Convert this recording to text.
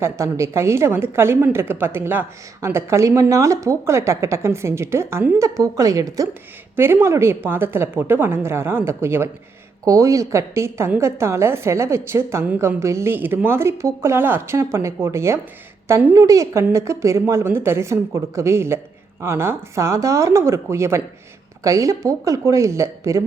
தன்னுடைய கையில் வந்து களிமண் இருக்குது பார்த்தீங்களா, அந்த களிமண்ணால் பூக்களை டக்கு டக்குன்னு செஞ்சுட்டு அந்த பூக்களை எடுத்து பெருமாளுடைய பாதத்தில் போட்டு வணங்குறாராம் அந்த குயவன். கோயில் கட்டி தங்கத்தால் செலவச்சு தங்கம் வெள்ளி இது மாதிரி பூக்களால் அர்ச்சனை பண்ணக்கூடிய தன்னுடைய கண்ணுக்கு பெருமாள் வந்து தரிசனம் கொடுக்கவே இல்லை. ஆனால் சாதாரண ஒரு குயவன் கையில் பூக்கள் கூட இல்லை.